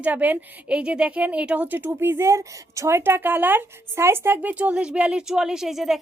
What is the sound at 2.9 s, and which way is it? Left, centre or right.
Speech, right.